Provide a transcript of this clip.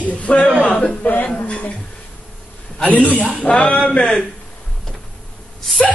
Vraiment. Alléluia. Amen.